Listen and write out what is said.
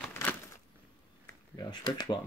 Ja, Speckspann.